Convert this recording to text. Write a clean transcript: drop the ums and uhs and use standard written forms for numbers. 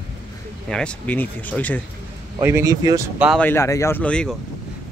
Mira, ¿ves? Vinicius. Hoy Vinicius va a bailar, ya os lo digo.